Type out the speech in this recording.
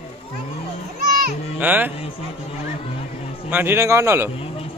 Hah? Mandi nang kono lho.